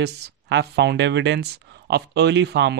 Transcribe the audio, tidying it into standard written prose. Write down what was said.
Have found evidence of early farmers.